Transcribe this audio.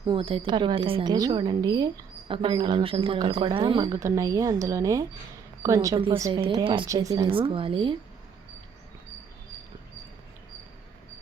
మూత అయితే తర్వాత అయితే చూడండి, ఒక 2 నిమిషాల ముక్కలు కూడా మగ్గుతున్నాయి. అందులోనే కొంచెం పసుపు అయితే యాడ్ చేశాను. వేసుకోవాలి.